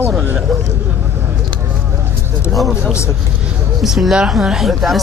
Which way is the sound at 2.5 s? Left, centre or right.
Centre.